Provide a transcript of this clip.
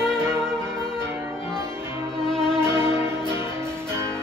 (no speech)